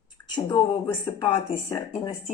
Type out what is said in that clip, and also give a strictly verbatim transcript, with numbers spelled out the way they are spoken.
Чудово висипатися і настільки.